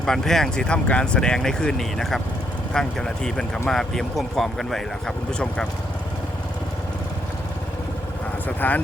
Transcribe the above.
บ้านแพงสิทำการแสดงในคืนนี้นะครับทางเจ้าหน้าที่เพิ่นก็มาเตรียมความพร้อมกันไว้แล้วครับคุณผู้ชมครับ สถาน